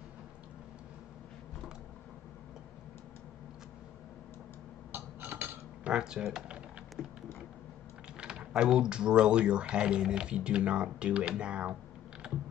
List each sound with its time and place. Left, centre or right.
4.9 s a sound: right
5.9 s typing: centre
8.2 s speech: centre
12.2 s computer keyboard: centre